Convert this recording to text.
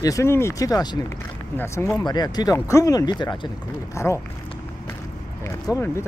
예수님이 기도하시는 성모 마리아 기도한 그분을 믿어라. 저는 그분을 바로, 예, 그분을 믿어라.